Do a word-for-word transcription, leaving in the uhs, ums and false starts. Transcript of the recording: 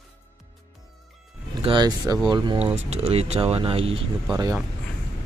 Guys, അപ്പോൾ almost reach ആവാനായി എന്ന് പറയാം.